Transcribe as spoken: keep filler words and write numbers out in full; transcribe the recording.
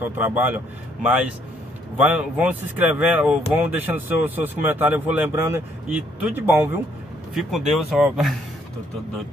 O trabalho, mas vai, vão se inscrevendo ou vão deixando seus, seus comentários, eu vou lembrando e tudo de bom, viu? Fique com Deus, ó. Tô todo doido.